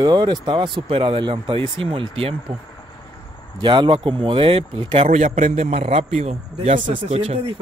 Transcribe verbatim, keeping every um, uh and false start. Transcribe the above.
Estaba súper adelantadísimo el tiempo. Ya lo acomodé, el carro ya prende más rápido, ya se De hecho, se escucha. Siente.